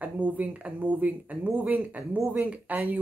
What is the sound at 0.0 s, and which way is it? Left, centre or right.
Speech, right.